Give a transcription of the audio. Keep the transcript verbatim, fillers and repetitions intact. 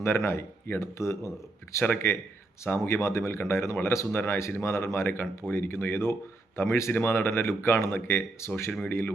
സുന്ദരനായി. ഈ അടുത്ത് പിക്ചറൊക്കെ സാമൂഹ്യ മാധ്യമങ്ങളിൽ കണ്ടായിരുന്നു. വളരെ സുന്ദരനായി സിനിമാ നടന്മാരെ പോലെ ഇരിക്കുന്നു. ഏതോ തമിഴ് സിനിമാ നടന്റെ ലുക്കാണെന്നൊക്കെ സോഷ്യൽ മീഡിയയിൽ.